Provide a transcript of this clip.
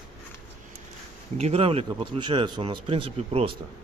Гидравлика подключается у нас в принципе просто.